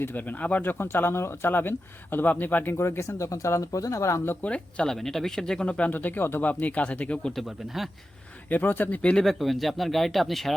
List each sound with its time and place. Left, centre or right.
0.0 s speech: left
2.7 s speech: left
3.2 s speech: left
4.4 s speech: centre
4.9 s speech: centre
5.6 s speech: left
5.9 s speech: left
6.4 s speech: left
8.4 s speech: left
9.0 s speech: centre
9.2 s speech: centre